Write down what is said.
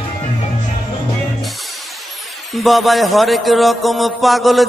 বাবাই হরেক রকম পাগল।